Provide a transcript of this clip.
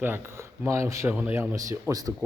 Так, маємо ще в наявності ось таку.